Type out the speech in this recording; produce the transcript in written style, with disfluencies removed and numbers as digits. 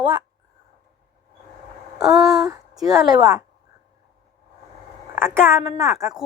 อะ เออ เชื่อเลยว่ะ อาการมันหนักอะ